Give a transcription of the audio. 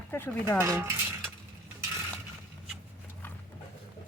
সুবিধা হবে।